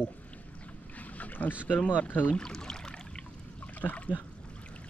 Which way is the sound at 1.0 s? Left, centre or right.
Left.